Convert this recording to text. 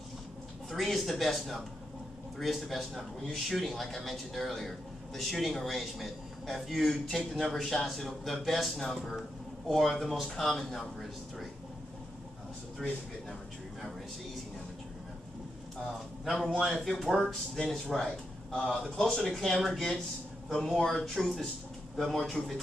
Three is the best number. Three is the best number. When you're shooting, like I mentioned earlier, the shooting arrangement, if you take the number of shots, the best number or the most common number is 3. So 3 is a good number to remember. It's an easy number to remember. Number one, if it works, then it's right. The closer the camera gets, the more truth it.